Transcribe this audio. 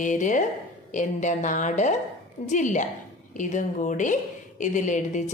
പേര്, എന്റെ നാട്, ജില്ല, ഇതും കൂടി ഇതിലെഴുതി.